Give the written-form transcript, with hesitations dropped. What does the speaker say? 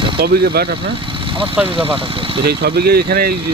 ক বিঘে পাট আপনার? আমার 6 বিঘা পাট আছে। তো সেই 6 বিঘে এখানে।